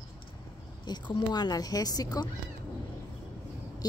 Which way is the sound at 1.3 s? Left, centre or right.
Left.